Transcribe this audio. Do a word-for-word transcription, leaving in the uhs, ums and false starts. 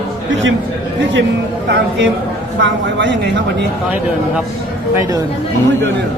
พี่คิมพี่คิมตามเกมวางไว้ไว้ยังไงครับวันนี้ ก็ให้เดินครับ ให้เดิน ไม่เดินเลยเหรอ